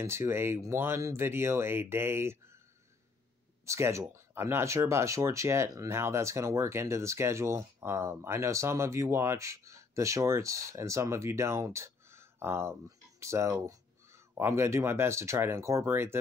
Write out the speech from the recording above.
Into a one video a day schedule. I'm not sure about shorts yet and how that's going to work into the schedule. I know some of you watch the shorts and some of you don't. So I'm going to do my best to try to incorporate them.